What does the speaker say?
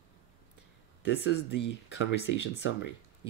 This is the conversation summary.